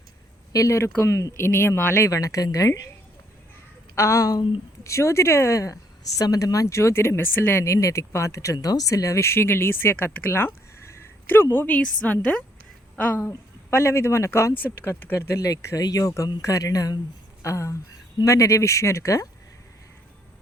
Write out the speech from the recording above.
எல்லோருக்கும் இனிய மாலை வணக்கங்கள். ஜோதிட சம்மந்தமாக ஜோதிட மெஸ்ஸில் நின்று நேற்றுக்கு பார்த்துட்டு இருந்தோம். சில விஷயங்கள் ஈஸியாக கற்றுக்கலாம். த்ரூ மூவிஸ் வந்து பல விதமான கான்செப்ட் கற்றுக்கிறது, லைக் யோகம், கரணம், இந்த மாதிரி நிறைய விஷயம் இருக்குது.